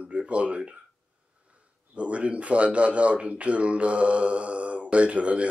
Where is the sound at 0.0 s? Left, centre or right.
Right.